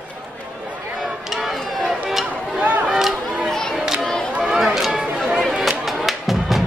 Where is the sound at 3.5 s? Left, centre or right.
Centre.